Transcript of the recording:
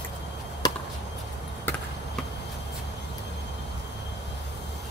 (no speech)